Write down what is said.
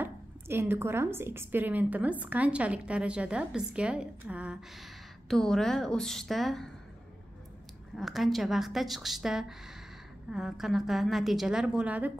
Endi ko'ramiz, eksperimentimiz qanchalik darajada bizga to'g'ri o'sishda, qancha vaqtda chiqishda qanaqa natijalar bo'ladi.